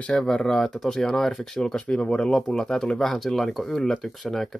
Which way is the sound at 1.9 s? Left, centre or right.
Left.